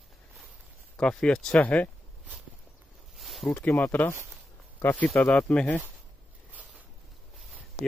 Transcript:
काफ़ी अच्छा है। फ्रूट की मात्रा काफ़ी तादाद में है।